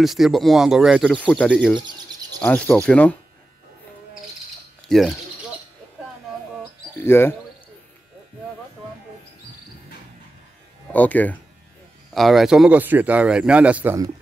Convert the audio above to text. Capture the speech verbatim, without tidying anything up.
Still, but I want to go right to the foot of the hill and stuff, you know? Yeah. Yeah. Okay. All right, so I'm gonna go straight. All right, me understand.